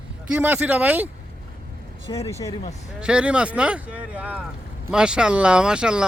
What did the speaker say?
কি মাছ এটা ভাই? শেরি মাছ। শেরি মাছ না? মাশাআল্লাহ মাশাআল্লাহ।